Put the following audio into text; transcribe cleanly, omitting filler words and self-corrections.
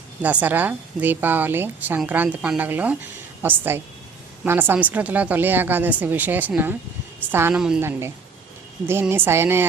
దసరా, దీపావళి, సంక్రాంతి పండుగలు వస్తాయి. మన సంస్కృతిలో తొలి ఏకాదశి విశేష స్థానం ఉందండి. దీన్ని శయన.